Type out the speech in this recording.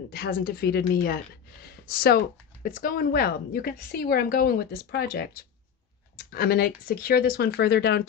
It hasn't defeated me yet. So it's going well. You can see where I'm going with this project. I'm going to secure this one further down.